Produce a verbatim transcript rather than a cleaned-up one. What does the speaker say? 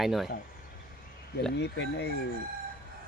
หน่อย ครับ อย่างนี้เป็นไอ้